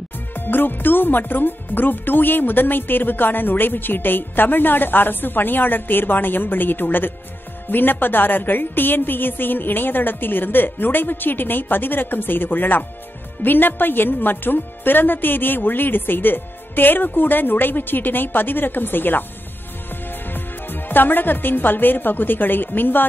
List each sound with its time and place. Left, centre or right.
0.3 s a woman's voice: left